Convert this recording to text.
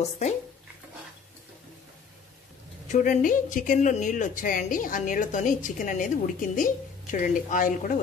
వస్తాయి. చూడండి, చికెన్లో నీళ్ళు వచ్చాయండి. ఆ నీళ్ళతోనే చికెన్ అనేది ఉడికింది. చూడండి, ఆయిల్ కూడా.